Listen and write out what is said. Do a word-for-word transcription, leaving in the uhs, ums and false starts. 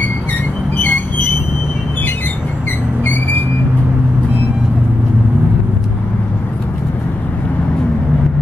(no speech)